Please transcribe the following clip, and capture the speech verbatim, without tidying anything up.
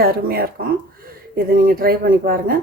அருமையாக இருக்கும். இது நீங்கள் ட்ரை பண்ணி பாருங்கள்.